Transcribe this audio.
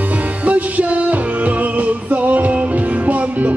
My shadow's only one.